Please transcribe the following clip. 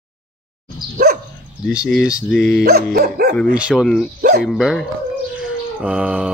This is the cremation chamber.